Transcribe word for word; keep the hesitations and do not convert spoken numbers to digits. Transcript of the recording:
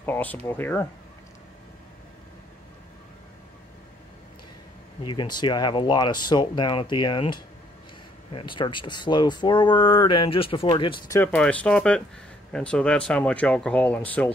Possible here. You can see I have a lot of silt down at the end. And it starts to flow forward, and just before it hits the tip, I stop it. And so that's how much alcohol and silt.